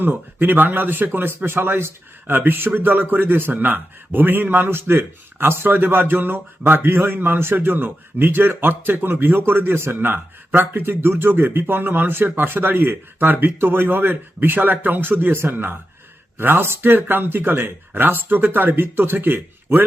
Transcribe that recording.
তিনি বাংলাদেশে কোন স্পেশালাইজড বিশ্ববিদ্যালয় করে দিয়েছেন? না। ভূমিহীন মানুষদের আশ্রয় দেবার জন্য বা গৃহহীন মানুষের জন্য নিজের অর্থে কোনো গৃহ করে দিয়েছেন? না। প্রাকৃতিক দুর্যোগে বিপন্ন মানুষের পাশে দাঁড়িয়ে তার বিত্ত বৈভবের বিশাল একটা অংশ দিয়েছেন? না। রাষ্ট্রের ক্রান্তিকালে রাষ্ট্রকে তার বিত্ত থেকে।